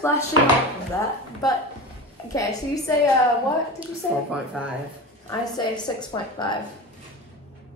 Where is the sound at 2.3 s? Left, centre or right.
Centre.